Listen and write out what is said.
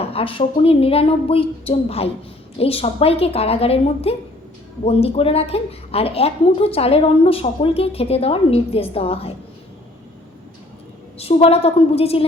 আর শকুনির 99 জন ভাই, এই সবাইকে কারাগারের মধ্যে বন্দি করে রাখেন আর এক মুঠো চালের অন্ন সকলকে খেতে দেওয়ার নির্দেশ দেওয়া হয়। সুবলা তখন বুঝেছিলেন।